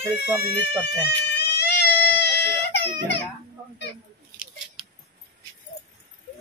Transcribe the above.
फिर इसको हम रिलीज करते हैं।